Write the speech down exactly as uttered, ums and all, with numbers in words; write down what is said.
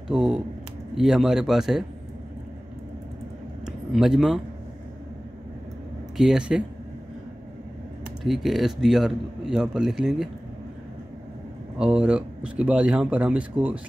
तो ये हमारे पास है मजमा के एस ए, ठीक है, S D R यहाँ पर लिख लेंगे। और उसके बाद यहाँ पर हम इसको।